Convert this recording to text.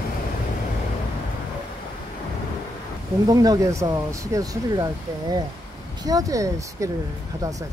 공덕역에서 시계 수리를 할 때 피아제 시계를 가져왔어요.